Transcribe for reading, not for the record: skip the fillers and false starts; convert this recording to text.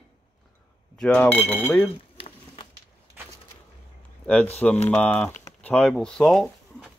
Jar with a lid. Add some table salt.